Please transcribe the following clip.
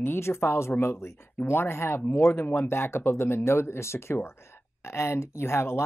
Need your files remotely. You want to have more than one backup of them and know that they're secure. And you have a lot